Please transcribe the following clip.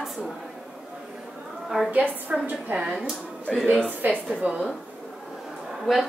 Our guests from Japan to this festival. Welcome.